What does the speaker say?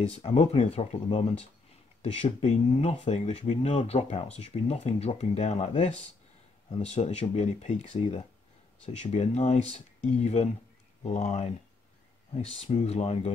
Is I'm opening the throttle at the moment. There should be nothing, there should be no dropouts, there should be nothing dropping down like this, and there certainly shouldn't be any peaks either. So it should be a nice even line, nice smooth line going.